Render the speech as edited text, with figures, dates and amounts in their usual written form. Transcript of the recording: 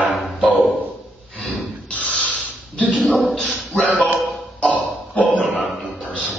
Rimbaud. Did you know Rimbaud? Oh, well, no, not personally.